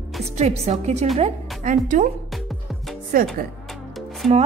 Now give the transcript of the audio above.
strips, okay children, and two circle, small.